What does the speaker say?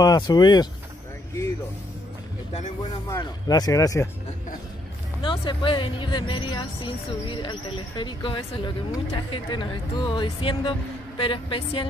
A subir. Tranquilo, están en buenas manos. Gracias, gracias. No se puede venir de Mérida sin subir al teleférico, eso es lo que mucha gente nos estuvo diciendo, pero especialmente.